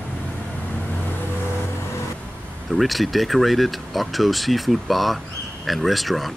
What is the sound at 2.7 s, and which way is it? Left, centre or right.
Speech, centre.